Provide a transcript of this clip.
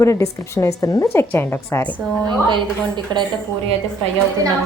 కూడా డిస్క్రిప్షన్లో ఇస్తున్నాను, చెక్ చేయండి ఒకసారి. సో ఇంకా ఇదిగోండి, ఇక్కడైతే పూరి అయితే ఫ్రై అవుతుంది.